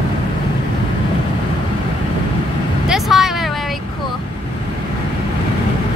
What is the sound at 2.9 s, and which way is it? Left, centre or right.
Vehicle, centre.